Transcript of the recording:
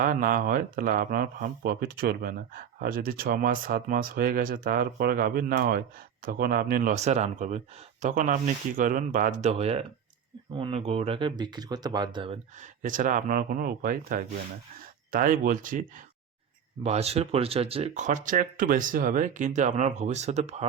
না হয় তাহলে আপনার ফার্ম প্রফিট চলবে না। আর যদি 6 মাস 7 মাস হয়ে গেছে তারপরে গাভীর না হয়, তখন আপনি লসে রান করবেন। তখন আপনি কী করবেন, বাধ্য হয়ে অন্য গরুটাকে বিক্রি করতে বাধ্য হবেন। এছাড়া আপনার কোনো উপায় থাকবে না। তাই বলছি, বাছুর পরিচর্যায় খরচা একটু বেশি হবে, কিন্তু আপনার ভবিষ্যতে ফার্ম।